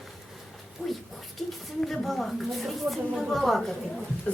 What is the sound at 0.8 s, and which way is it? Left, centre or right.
Speech, left.